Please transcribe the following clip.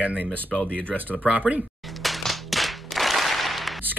And they misspelled the address to the property.